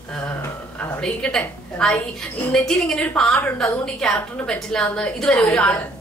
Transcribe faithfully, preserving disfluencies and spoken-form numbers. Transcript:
അതവിടെ ഇരിക്കട്ടെ. ആ ഈ നെറ്റിയിൽ ഇങ്ങനെ ഒരു പാടുണ്ട്, അതുകൊണ്ട് ഈ ക്യാരക്ടറിന് പറ്റില്ല എന്ന് ഇതുവരെ ഒരാൾ.